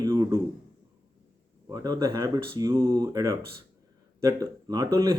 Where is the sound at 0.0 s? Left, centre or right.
Centre.